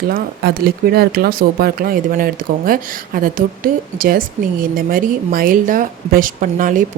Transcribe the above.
அது லிக்விடாக இருக்கலாம், சோப்பாக இருக்கலாம், எது வேணால் எடுத்துக்கோங்க. அதை தொட்டு ஜஸ்ட் நீங்கள் இந்த மாதிரி மைல்டாக ப்ரஷ் பண்ணாலே.